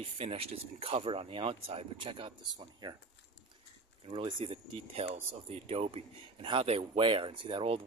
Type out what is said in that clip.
Finished, it's been covered on the outside, but check out this one here. You can really see the details of the adobe and how they wear, and see that old